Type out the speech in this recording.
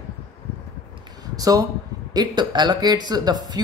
So it allocates the